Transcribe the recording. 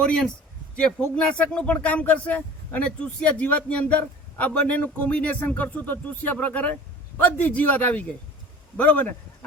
ઓરિયન્સ જે ફૂગનાશકનું પણ કામ કરશે અને ચૂસિયા જીવાતની અંદર આ બંનેનું કોમ્બિનેશન કરશું તો ચૂસિયા પ્રકારે બધી જીવાત આવી ગઈ, બરોબર ને?